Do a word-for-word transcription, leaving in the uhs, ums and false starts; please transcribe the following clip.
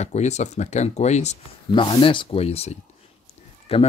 كويسة في مكان كويس مع ناس كويسين. كمان.